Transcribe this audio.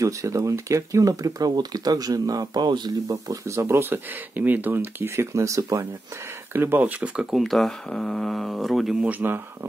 Ведет себя довольно-таки активно при проводке, также на паузе либо после заброса имеет довольно-таки эффектное осыпание. Колебалочка в каком-то роде можно